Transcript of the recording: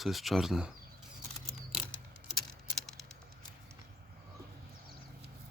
Co jest czarne.